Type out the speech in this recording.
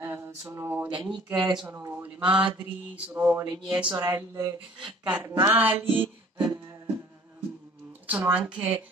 Sono le amiche, sono le madri, sono le mie sorelle carnali, sono anche